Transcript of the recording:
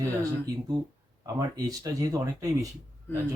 আসে, কিন্তু আমার এজটা যেহেতু অনেকটাই বেশি, তার জন্য।